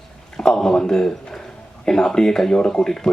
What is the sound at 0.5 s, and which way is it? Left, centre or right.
A man's voice, centre.